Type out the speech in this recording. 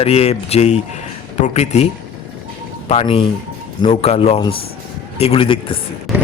দাঁড়িয়ে যেই প্রকৃতি, পানি, নৌকা, লঞ্চ এগুলি দেখতেছি।